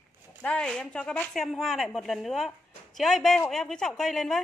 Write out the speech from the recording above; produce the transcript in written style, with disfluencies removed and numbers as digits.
Đây, em cho các bác xem hoa lại một lần nữa. Chị ơi, bê hộ em cái chậu cây lên với.